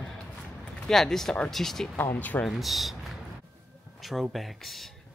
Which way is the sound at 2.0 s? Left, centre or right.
Left.